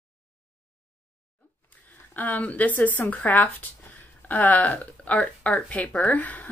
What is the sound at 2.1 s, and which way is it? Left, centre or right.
A woman's voice, left.